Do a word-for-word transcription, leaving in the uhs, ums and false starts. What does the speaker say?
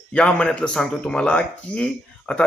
या महिन्यातलं सांगतो तुम्हाला की आता.